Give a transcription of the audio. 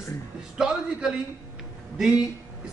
Histologically, the